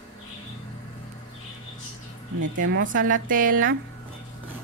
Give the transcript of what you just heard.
Metemos a la tela.